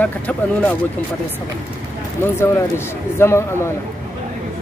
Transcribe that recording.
Ka taɓa nuna abokin faɗarsa ba. Mun zauna da shi zaman amana.